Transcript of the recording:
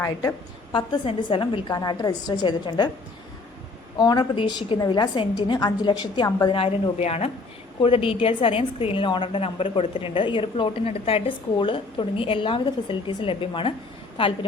ആയിട്ട് 10 സെൻറ്റ് സ്ഥലം വിൽക്കാനായിട്ട് രജിസ്റ്റർ ചെയ്തിട്ടുണ്ട്. ഓണർ പ്രതീക്ഷിക്കുന്ന വില സെൻറ്റിന് 5,50,000 രൂപയാണ്. കൂടുതൽ ഡീറ്റെയിൽസ് അറിയാൻ സ്ക്രീനിൽ ഓണറുടെ നമ്പർ കൊടുത്തിട്ടുണ്ട്. ഈ ഒരു പ്ലോട്ടിനടുത്തായിട്ട് സ്കൂള് തുടങ്ങി എല്ലാവിധ ഫെസിലിറ്റീസും ലഭ്യമാണ്. താല്പര്യം.